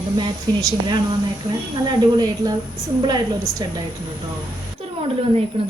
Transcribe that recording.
മാറ്റ് ഫിനിഷിങ്ങിലാണ് വന്നേക്കുന്നത്. നല്ല അടിപൊളിയായിട്ടുള്ള സിമ്പിളായിട്ടുള്ള ഒരു സ്റ്റഡ് ആയിട്ടുണ്ട് കേട്ടോ. ഒരു മോഡൽ വന്നേക്കുന്നത്.